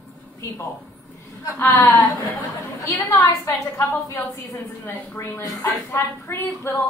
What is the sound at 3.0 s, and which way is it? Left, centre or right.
Speech, left.